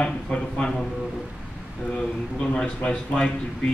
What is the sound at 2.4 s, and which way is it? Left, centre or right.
Speech, centre.